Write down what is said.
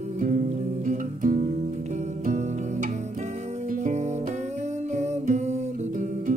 (no speech)